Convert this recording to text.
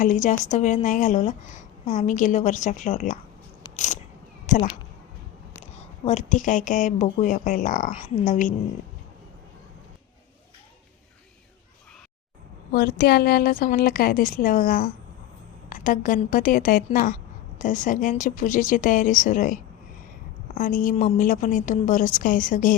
खाली जास्त वेळ नाही घालवला, मग आम्ही गेलो वरच्या फ्लोअरला. चला वरती काय काय बघूया पहिला नवीन. वरती आल्या आल्याच आम्हाला काय दिसलं बघा. आता गणपती येत आहेत ना, तर सगळ्यांची पूजेची तयारी सुरू आहे. आणि मम्मीला पण इथून बरंच काहीसं घ्यायचं.